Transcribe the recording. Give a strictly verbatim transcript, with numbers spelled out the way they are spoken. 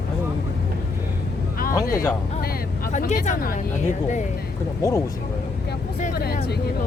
아니, 아, 관계자. 네. 네. 아, 관계자는 아니에요. 아니고 네. 그냥 보러 오신 거예요? 그냥 코스프레 네, 그냥 즐기러.